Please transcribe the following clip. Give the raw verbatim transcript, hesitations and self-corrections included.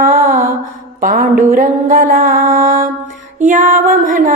पांडुरंगाला याव म्हणा.